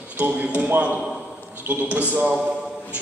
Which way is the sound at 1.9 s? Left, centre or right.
Right.